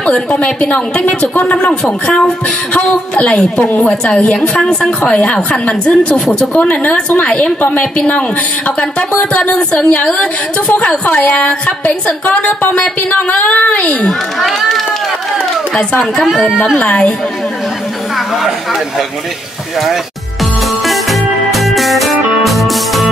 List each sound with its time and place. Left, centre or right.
0.0 s a woman's voice: left
9.3 s a woman's voice: left
16.3 s speech: centre
16.7 s a woman's voice: left
20.8 s music: centre